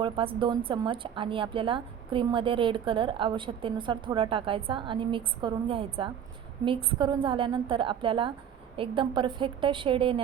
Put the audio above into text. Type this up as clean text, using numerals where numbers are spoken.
जवळपास 2 चम्मच आणि आपल्याला क्रीममध्ये रेड कलर आवश्यकतेनुसार थोडा टाकायचा आणि मिक्स करून घ्यायचा. मिक्स करून झाल्यानंतर आपल्याला एकदम परफेक्ट शेड येण्या.